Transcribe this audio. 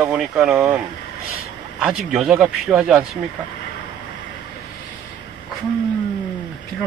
보니까는 아직 여자가 필요하지 않습니까? 큰 필요는.